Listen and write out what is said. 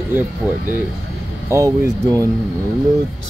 Airport, they always doing a little.